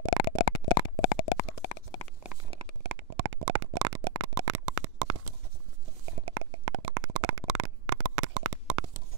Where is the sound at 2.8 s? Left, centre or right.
Right.